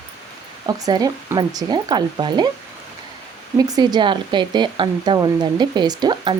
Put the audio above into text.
ఒకసారి మంచిగా కలపాలి. మిక్సీ జార్కి అయితే అంతా ఉందండి పేస్ట్.